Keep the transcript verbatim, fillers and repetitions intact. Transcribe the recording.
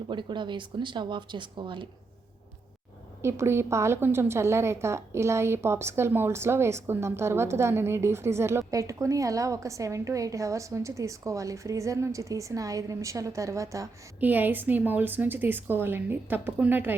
పొడి కూడా వేసుకుని స్టవ్ ఆఫ్ చేసుకోవాలి. ఇప్పుడు ఈ పాలు కొంచెం చల్లారాక ఇలా ఈ పాప్సికల్ మౌల్డ్స్లో వేసుకుందాం. తర్వాత దానిని డీప్ ఫ్రీజర్లో పెట్టుకుని అలా ఒక seven to eight hours ఉంచి తీసుకోవాలి. ఫ్రీజర్ నుంచి తీసిన ఐదు నిమిషాల తర్వాత ఈ ఐస్ని మౌల్డ్స్ నుంచి తీసుకోవాలండి. తప్పకుండా ట్రై.